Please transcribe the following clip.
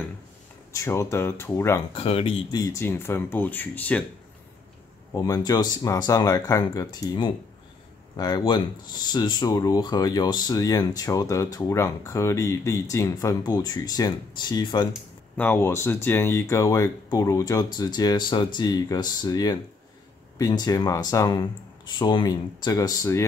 求得土壤颗粒粒径分布曲线。我们就马上来看个题目，来问试述如何由试验求得土壤颗粒粒径分布曲线，7分。那我是建议各位不如就直接设计一个实验，并且马上说明这个实验。